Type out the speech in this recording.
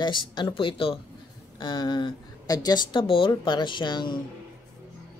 Ano po ito? Adjustable para siyang